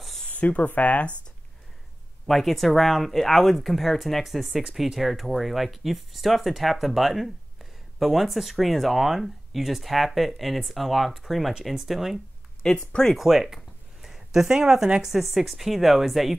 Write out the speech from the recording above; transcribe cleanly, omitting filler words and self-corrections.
Super fast. Like it's around, I would compare it to Nexus 6P territory. Like you still have to tap the button, but once the screen is on, you just tap it and it's unlocked pretty much instantly. It's pretty quick. The thing about the Nexus 6P though is that you